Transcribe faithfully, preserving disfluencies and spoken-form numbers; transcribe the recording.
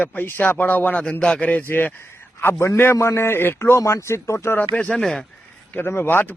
પૈસા પડાવવાના ધંધા કરે છે. આ બંને મને એટલો માનસિક ટોર્ચર આપે છે ને કે તમે વાત.